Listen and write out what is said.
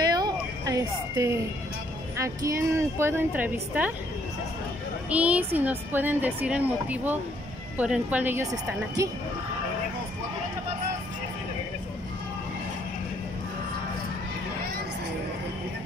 Veo a quién puedo entrevistar y si nos pueden decir el motivo por el cual ellos están aquí.